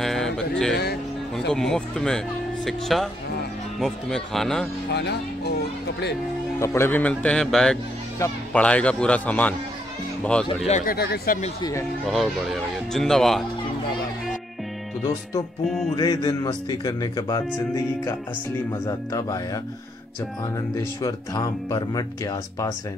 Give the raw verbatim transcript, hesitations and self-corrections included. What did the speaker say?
हैं बच्चे, उनको मुफ्त में शिक्षा, मुफ्त में खाना, खाना और कपड़े कपड़े भी मिलते हैं, बैग, सब पढ़ाई का पूरा सामान। बहुत बढ़िया, जैकेट वैकेट सब मिलती है। बहुत बढ़िया भैया, जिंदाबाद। जिंदाबाद। तो दोस्तों पूरे दिन मस्ती करने के बाद जिंदगी का असली मज़ा तब आया जब आनंदेश्वर धाम परमट के आसपास रहने।